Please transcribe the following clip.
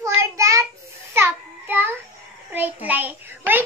For that, stop the wait line. Wait.